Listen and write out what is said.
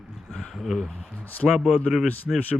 Слабо одревеснивши.